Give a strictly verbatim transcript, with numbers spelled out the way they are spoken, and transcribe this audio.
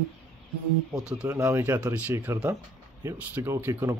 O T T navigator ichiga kirdim. Ustiga OK.